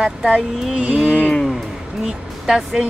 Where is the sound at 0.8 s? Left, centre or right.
Centre.